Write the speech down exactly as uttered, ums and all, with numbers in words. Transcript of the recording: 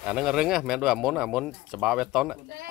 អាហ្នឹងរឹងមិនមែនដូចអាមុនអាមុនច្បោវាតុន។